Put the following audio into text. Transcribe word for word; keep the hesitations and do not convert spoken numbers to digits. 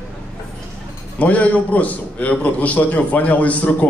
Но я ее бросил, я ее бросил, потому что от нее воняло истраком.